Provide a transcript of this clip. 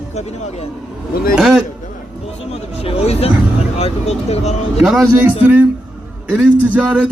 Kabini var yani. Evet. Bozulmadı bir şey. O yüzden hani arka koltukları falan oldu. Garaj Extreme, Elif Ticaret.